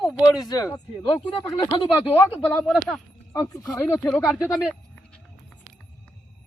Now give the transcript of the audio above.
ઉભો રહ્યું છે. આ થેલો કોને પકડે? ખાધું બાજુ હો કે ભલા મોલા, આ ખરાઈનો થેલો કાઢજો તમે.